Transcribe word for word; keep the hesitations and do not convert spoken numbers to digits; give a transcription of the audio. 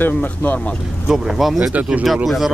Нормах. Добре, вам успіхів, дякую за.